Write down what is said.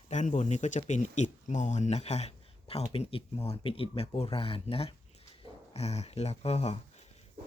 ด้านบนนี้ก็จะเป็นอิฐมอญนะคะ เผาเป็นอิฐมอญเป็นอิฐแบบโบราณนะ แล้วก็